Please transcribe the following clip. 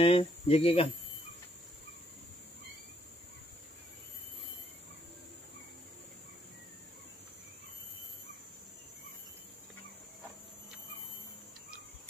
Jegi kan.